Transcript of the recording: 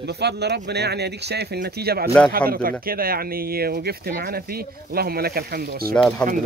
بفضل ربنا يعني اديك شايف النتيجة بعد ما لا، الحمد لله. حضرتك كده يعني وقفت معانا فيه، اللهم لك الحمد والشكر. لا الحمد لله.